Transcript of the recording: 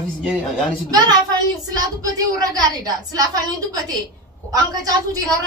Yaani si Bara afaaniin silaa dubbatee warra gaariidha. Silaa afaaniin dubbatee anka caaltuutiin.